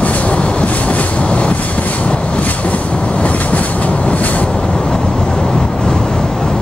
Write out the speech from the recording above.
(no speech)